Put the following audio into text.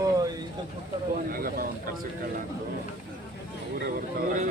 ಇದು ಕೊಡ್ತಾರೆ. ಒಂದು ಕರ್ಸಿಟ್ಕೊಳ್ಳ ಅಂತ. ಅವರೇ.